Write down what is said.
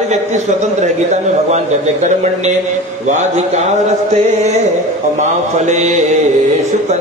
व्यक्ति स्वतंत्र है। गीता में भगवान कहते हैं कर्मण्ये वाधिकारस्ते और मा फलेषु।